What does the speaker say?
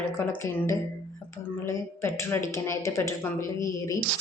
മഴക്കോളൊക്കെ ഉണ്ട്. അപ്പോൾ നമ്മൾ പെട്രോൾ അടിക്കാനായിട്ട് പെട്രോൾ പമ്പിൽ കയറി.